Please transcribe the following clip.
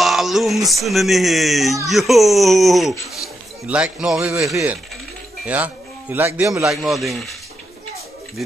Lum sun a ni hi. Yo. I like naw ve ve hriet. Ya. I like ding am, i like naw ding?